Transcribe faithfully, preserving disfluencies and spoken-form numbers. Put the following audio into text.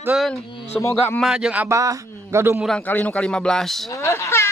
Semoga emak jeung abah gaduh murangkalih nu kalima belas.